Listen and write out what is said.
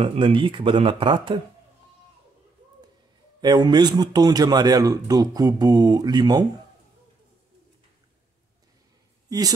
nanica, banana prata. É o mesmo tom de amarelo do cubo limão. Isso.